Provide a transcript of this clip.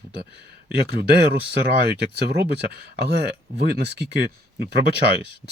Буде. Як людей розсирають, як це робиться, але ви наскільки, ну, пробачаюсь,